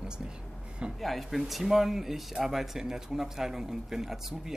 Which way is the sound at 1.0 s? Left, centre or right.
Centre.